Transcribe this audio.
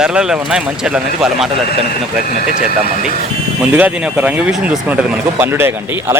ధరలలో ఉన్నాయి మంచి ఎడ్లు అనేది వాళ్ళ మాటలు అడిగి కనుక్కునే ప్రయత్నం అయితే చేద్దామండి. ముందుగా దీని యొక్క రంగు విషయం చూసుకున్నట్టు మనకు పండుడేగండి. అలాగే.